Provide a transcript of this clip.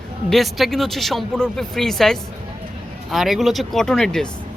ড্রেসটা কিন্তু হচ্ছে সম্পূর্ণরূপে ফ্রি সাইজ, আর এগুলো হচ্ছে কটনের ড্রেস।